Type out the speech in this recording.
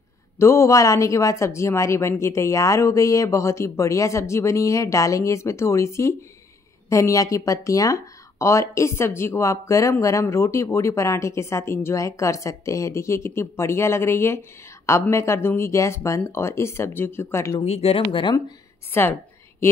दो उबाल आने के बाद सब्जी हमारी बन के तैयार हो गई है। बहुत ही बढ़िया सब्जी बनी है। डालेंगे इसमें थोड़ी सी धनिया की पत्तियां और इस सब्जी को आप गरम गरम रोटी पूड़ी पराठे के साथ इंजॉय कर सकते हैं। देखिए कितनी बढ़िया लग रही है। अब मैं कर दूंगी गैस बंद और इस सब्जी को कर लूँगी गरम गरम सर्व। ये।